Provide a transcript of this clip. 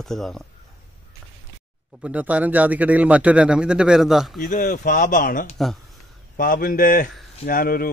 ഇതാണ്. പുന്നത്താനം ജാതിക്കിടയിൽ മറ്റൊരിനം, ഇതിന്റെ പേരെന്താ? ഇത് ഫാബാണ്. ഫാബിന്റെ ഞാനൊരു